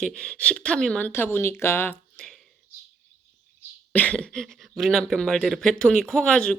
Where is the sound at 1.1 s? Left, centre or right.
Left.